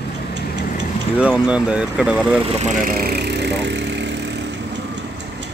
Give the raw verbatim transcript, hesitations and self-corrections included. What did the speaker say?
இதுதான் வந்து அந்த ஏற்காடை வரவேற்கிற மாதிரியான இடம்.